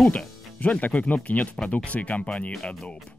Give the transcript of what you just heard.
Круто! Жаль, такой кнопки нет в продукции компании Adobe.